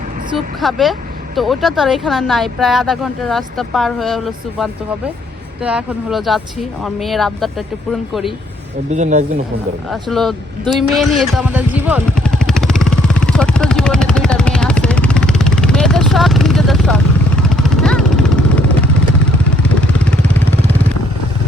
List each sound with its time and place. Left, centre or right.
0.6 s speech: centre
8.9 s speech: right
9.9 s speech: centre
10.7 s a sound: centre
17.5 s vehicle: centre